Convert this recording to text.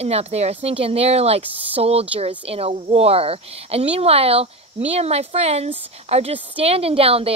Up there thinking they're like soldiers in a war. And meanwhile, me and my friends are just standing down there.